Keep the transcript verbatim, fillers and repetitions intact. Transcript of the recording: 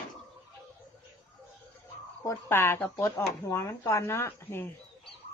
ปลดปลากับปลดออกหัวมันก่อนเนาะนี่